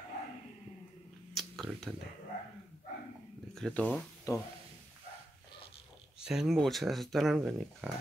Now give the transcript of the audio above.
그럴 텐데. 그래도 또 새 행복을 찾아서 떠나는 거니까.